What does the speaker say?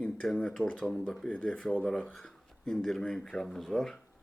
İnternet ortamında PDF olarak indirme imkanınız var.